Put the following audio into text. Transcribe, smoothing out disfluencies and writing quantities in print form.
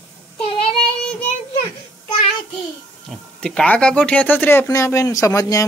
ते का का गोठियाथस रे अपने आप, समझ नहीं आय।